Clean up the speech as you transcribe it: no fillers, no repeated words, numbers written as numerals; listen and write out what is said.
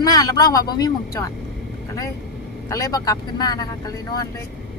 มารับรองว่าบ่มีหม่องจอด ก็เลยบ่กลับขึ้นมานะคะ ก็เลยนอนเลย